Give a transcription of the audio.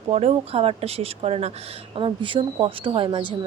পরেও খাবারটা শেষ করে না। আমার ভীষণ কষ্ট হয় মাঝে মাঝে।